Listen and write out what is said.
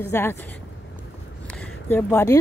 That their bodies.